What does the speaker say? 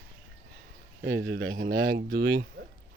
এই যে দেখেন 1 2।